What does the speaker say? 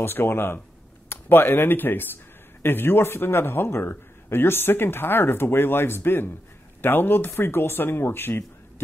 What's going on. But in any case, if you are feeling that hunger, that you're sick and tired of the way life's been, download the free goal setting worksheet.